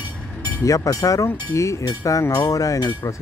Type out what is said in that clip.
Ya pasaron y están ahora en el proceso.